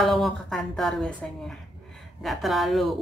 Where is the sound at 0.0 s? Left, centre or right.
Centre.